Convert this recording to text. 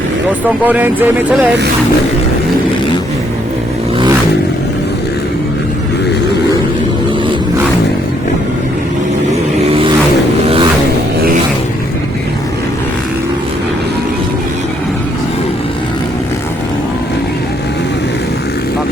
Gustong kunin si Michelin.